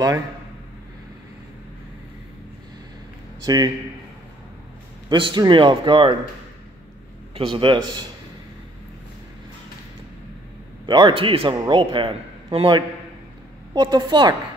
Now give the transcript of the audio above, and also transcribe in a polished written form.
See, this threw me off guard because of this. The RTs have a roll pan. I'm like, what the fuck?